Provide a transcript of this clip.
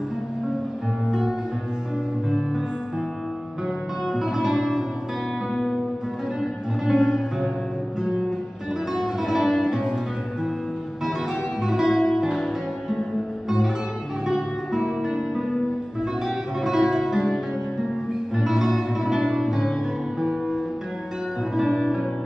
(no speech)